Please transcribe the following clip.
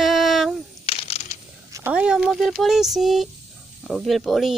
Ayo mobil polisi. Mobil polisi.